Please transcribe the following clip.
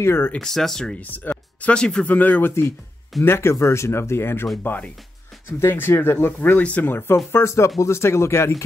Accessories, especially if you're familiar with the NECA version of the Android body. Some things here that look really similar. So first up, we'll just take a look at, he